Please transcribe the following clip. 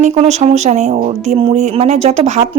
কোনো সমস্যা নেই, ওর দিয়ে মুড়ি মানে যত ভাত।